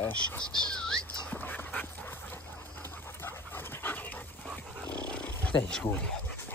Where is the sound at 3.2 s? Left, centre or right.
Left.